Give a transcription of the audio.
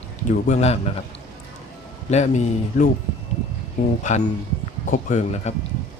อยู่เบื้องล่างนะครับ และมีรูป งูพันคบเพลิงนะครับ